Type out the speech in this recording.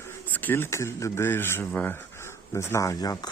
Скільки людей живе. Не знаю, як.